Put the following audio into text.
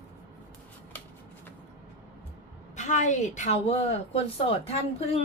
ไพ่ Tower คนโสดท่านเพิ่ง